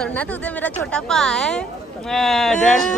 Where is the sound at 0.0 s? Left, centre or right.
Centre.